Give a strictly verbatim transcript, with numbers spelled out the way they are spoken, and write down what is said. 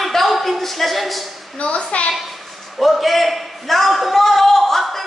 Doubt in these lessons? No, sir. Okay. Now tomorrow after.